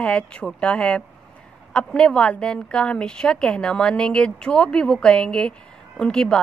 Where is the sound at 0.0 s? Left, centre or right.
Centre.